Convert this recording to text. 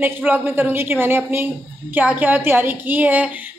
Next vlog में करूँगी कि मैंने अपनी क्या क्या तैयारी की है।